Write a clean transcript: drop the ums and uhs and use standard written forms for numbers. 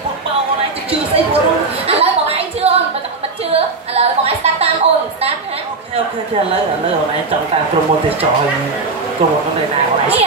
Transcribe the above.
បងអូនឯងទៅជឿស្អីបង ឥឡូវបងឯងជឿអូនមិនជឿឥឡូវបងឯងស្ដាប់តាមអូនស្ដាប់ហ៎ OK ឥឡូវអូនឯងចង់តាមក្រុមហ៊ុនទេសចរហើយក្រុមហ៊ុននៅណាអូនឯង? នេះ។